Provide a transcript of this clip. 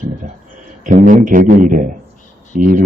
격려는 개개일에 이의를.